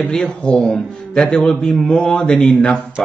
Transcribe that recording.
Every home, that there will be more than enough.